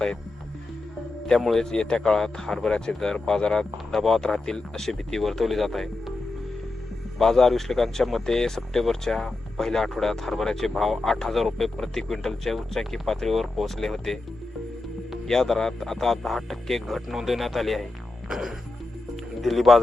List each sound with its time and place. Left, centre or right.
1.5 s speech: left; by 5.9 s centre
7.2 s speech: centre
15.3 s speech: centre
18.3 s music: centre
19.4 s speech: centre